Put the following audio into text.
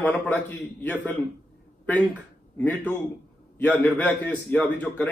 मालूम पड़ा कि ये film pink, me too या निर्भया केस या अभी जो करंट।